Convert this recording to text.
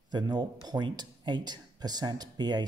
The 0.8% BA